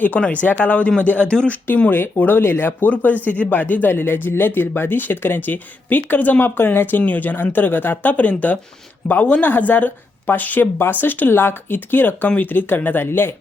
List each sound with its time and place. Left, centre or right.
0.1 s speech: left
1.5 s speech: left
2.8 s speech: left
10.8 s speech: left